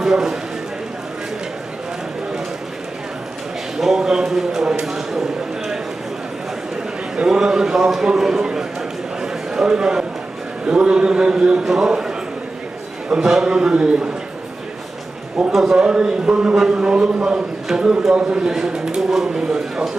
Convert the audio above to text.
No complaint system. ఎవరైనా transport ఎవరు agreement చేస్తారో అది జాగ్రత్త చేయండి. ఒక్కసారి ఇబ్బంది పెట్టిన వాళ్ళు మనం టెండర్ క్యాన్సిల్ చేసేది ఇంకొకరు మీద.